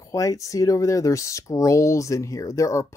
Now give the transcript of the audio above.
quite see it over there. There's scrolls in here. There are